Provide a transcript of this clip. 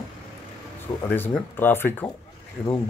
So அதே சமயம் டிராஃபிக்கும் இதுவும்.